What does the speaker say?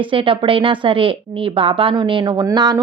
చేసేటప్పుడైనా సరే నీ బాబాను నేను ఉన్నాను.